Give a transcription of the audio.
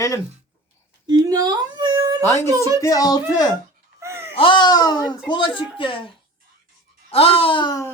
Elim. İnanmıyorum. Hangisi çıktı? 6. Aa, kola çıktı. Aa.